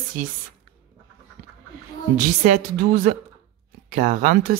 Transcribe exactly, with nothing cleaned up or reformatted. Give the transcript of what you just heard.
Six, dix-sept, douze, quarante.